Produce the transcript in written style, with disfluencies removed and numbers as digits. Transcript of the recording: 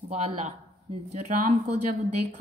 वाला। राम को जब देखा।